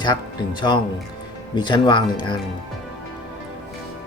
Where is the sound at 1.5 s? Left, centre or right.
Centre.